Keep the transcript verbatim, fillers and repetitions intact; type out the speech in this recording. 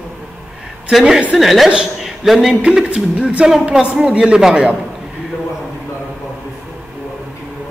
ثاني حسن، علاش؟ لأن يمكن لك تبدل حتى l'emplacement ديال les variables. واحد déclarer par défaut.